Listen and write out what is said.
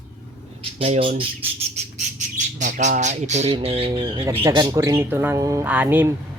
Ngayon, baka ito rin ay dagdagan ko rin ito ng 6.